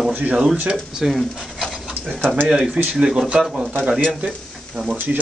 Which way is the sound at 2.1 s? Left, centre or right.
Right.